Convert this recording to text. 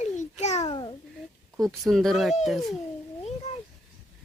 खूप सुंदर वाटतं असं.